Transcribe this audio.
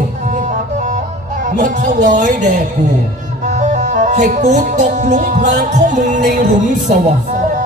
มาถวายแด่กู ให้กูตกหลุมพรางของมึงในหลุมสวะ